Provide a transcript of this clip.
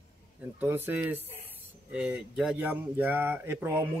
Entonces ya he probado mucho.